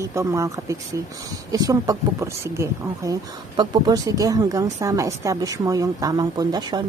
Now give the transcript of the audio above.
Dito, mga kapiksi, is yung pagpupursige, okay? Pagpupursige hanggang sa ma-establish mo yung tamang pundasyon.